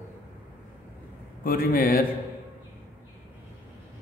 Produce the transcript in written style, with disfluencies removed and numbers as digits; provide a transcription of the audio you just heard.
করিমের।